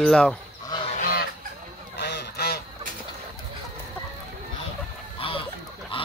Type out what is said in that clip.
Lado.